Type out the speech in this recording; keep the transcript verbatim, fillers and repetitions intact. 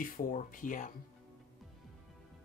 Four P M.